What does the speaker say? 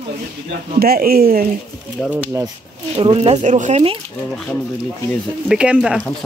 ده إيه؟ ده رول لزق. رول لزق رخامي؟ رول رخامي بيتلزق. بكام بقى؟